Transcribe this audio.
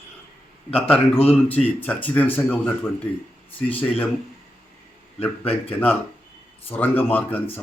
గత 2 రోజుల నుంచి చర్చనీయాంశంగా ఉన్నటువంటి శ్రీశైలం left bank canal సొరంగ మార్గానికి.